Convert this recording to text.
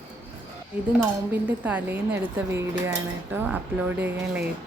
ഇത് നോമ്പിന്റെ തലേന്നെടുത്ത വീഡിയോ ആണ് കേട്ടോ. അപ്ലോഡ് ചെയ്യാൻ ലേറ്റ്.